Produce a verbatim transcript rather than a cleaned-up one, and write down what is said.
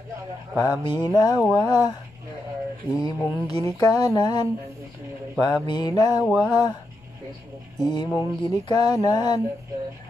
Paminawa imong ginikanan, paminawa imong ginikanan.